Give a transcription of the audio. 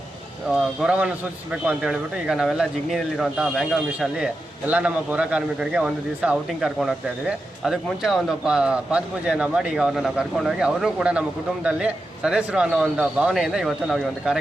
ಗೌರವವನ್ನು ಸೂಚಿಸಬೇಕು ಅಂತ ಹೇಳಿಬಿಟ್ಟು ಈಗ ನಾವೆಲ್ಲ ಜಿಗ್ನಿಯಲ್ಲಿರುವಂಥ ಮ್ಯಾಂಗೋ ಮಿಷನಲ್ಲಿ ಎಲ್ಲ ನಮ್ಮ ಪೌರ ಕಾರ್ಮಿಕರಿಗೆ ಒಂದು ದಿವಸ ಔಟಿಂಗ್ ಕರ್ಕೊಂಡು ಹೋಗ್ತಾ ಇದ್ದೀವಿ. ಅದಕ್ಕೆ ಮುಂಚೆ ಒಂದು ಪಾದಪೂಜೆಯನ್ನು ಮಾಡಿ ಈಗ ಅವ್ರನ್ನ ನಾವು ಕರ್ಕೊಂಡೋಗಿ ಅವ್ರನ್ನೂ ಕೂಡ ನಮ್ಮ ಕುಟುಂಬದಲ್ಲಿ ಸದಸ್ಯರು ಅನ್ನೋ ಒಂದು ಭಾವನೆಯಿಂದ ಇವತ್ತು ನಾವು ಈ ಒಂದು ಕಾರ್ಯಕ್ರಮ.